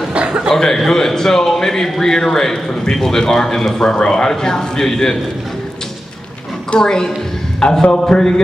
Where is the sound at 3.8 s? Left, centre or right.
Left.